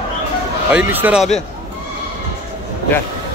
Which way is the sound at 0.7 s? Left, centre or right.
Centre.